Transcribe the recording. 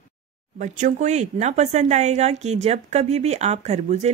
बच्चों को ये इतना पसंद आएगा कि जब कभी भी आप खरबूजे